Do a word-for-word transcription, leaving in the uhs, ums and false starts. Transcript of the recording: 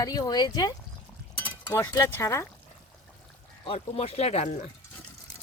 হয়েছে মশলা ছাড়া, অল্প মশলা রান্না।